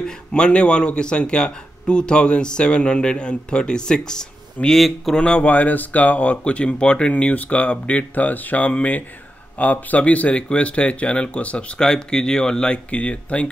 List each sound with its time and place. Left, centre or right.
0.0 s speech: centre
5.1 s speech: centre